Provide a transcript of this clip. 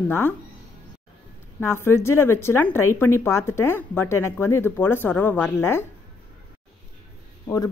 தான். நான் ஃப்ரிட்ஜில் வச்சுலாம் ட்ரை பண்ணி பார்த்துட்டேன். பட் எனக்கு வந்து இது போல் சொரவை வரல. ஒரு